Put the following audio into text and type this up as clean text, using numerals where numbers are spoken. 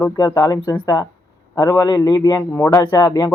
રોજગાર તાલીમ સંસ્થા અરવલ્લી, લી બેંક મોડાસા, બેંક.